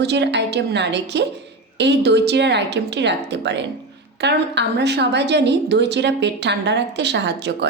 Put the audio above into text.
ভোজের আইটেম না রেখে এই দই চিড়ার আইটেমটি রাখতে পারেন, কারণ আমরা সবাই জানি দই চিড়া পেট ঠান্ডা রাখতে সাহায্য করে।